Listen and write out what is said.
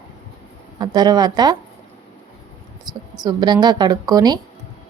ఆ తర్వాత శుభ్రంగా కడుక్కొని.